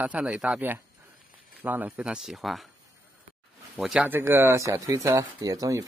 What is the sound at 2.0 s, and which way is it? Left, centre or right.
Speech, centre.